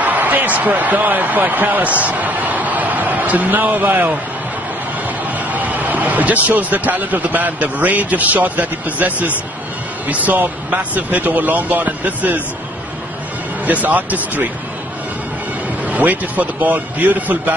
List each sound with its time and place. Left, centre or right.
0.0 s speech: right
5.5 s a man's voice: right
13.7 s a man's voice: right
15.8 s a man's voice: right